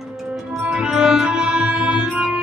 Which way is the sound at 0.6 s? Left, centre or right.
Centre.